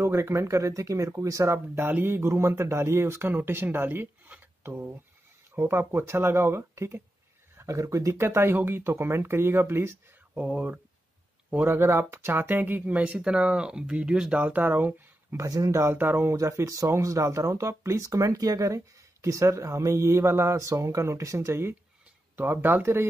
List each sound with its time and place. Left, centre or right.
0.0 s speech: right
1.8 s speech: right
4.4 s a sound: right
5.5 s speech: right
7.5 s speech: right
10.3 s speech: right
11.6 s speech: right; by 14.4 s centre
14.4 s speech: right
15.3 s speech: right
15.7 s speech: right
16.3 s speech: right
22.3 s speech: right